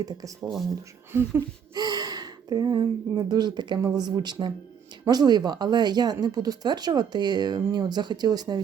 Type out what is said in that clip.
Таке слово не дуже. Не дуже таке милозвучне. Можливо, але я не буду стверджувати, мені от захотілося навіть.